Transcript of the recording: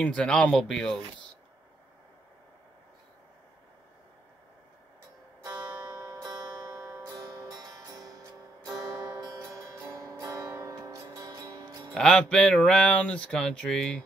And automobiles. I've been around this country.